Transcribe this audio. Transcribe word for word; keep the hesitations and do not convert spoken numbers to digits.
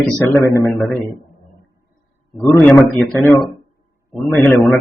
செல்ல வேண்டும் என்பதை குரு எமக்கு எத்தனையோ உண்மைகளை உணர்.